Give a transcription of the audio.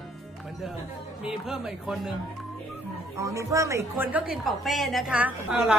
เหมือนเดิม มีเพิ่มมาอีกคนนึง อ๋อมีเพิ่มมาอีกคนก็กินเป่าเป้นะคะ เอาละ